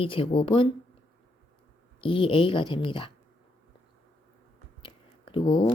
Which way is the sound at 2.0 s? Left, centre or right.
Left.